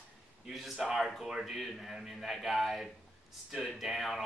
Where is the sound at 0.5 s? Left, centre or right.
Centre.